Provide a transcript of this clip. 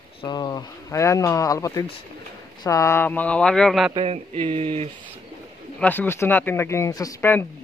So ayan mga kalapatids, sa mga warrior natin is mas gusto natin naging suspend.